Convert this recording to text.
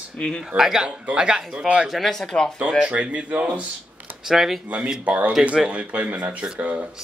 Mm-hmm. I got his Genesect off. Don't trade me those. Snivy. Let me borrow these and let me play Manectric.